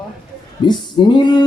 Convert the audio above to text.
بسم.